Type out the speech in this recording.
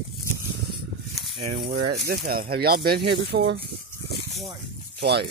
And we're at this house. Have y'all been here before? Twice. Twice.